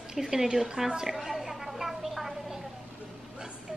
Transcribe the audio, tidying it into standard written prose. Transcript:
He's gonna do a concert.